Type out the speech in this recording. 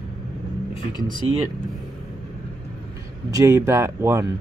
If you can see it, JBat 1.